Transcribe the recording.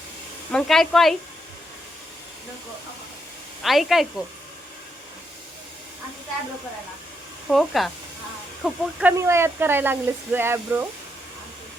मग काय को आई? नको. आई काय को? असं ॲब्रो करायला. हो का? खूप कमी वयात करायला लागलेस ग ॲब्रो.